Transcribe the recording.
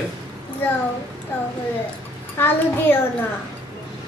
দাও তাহলে, আলু দিও না।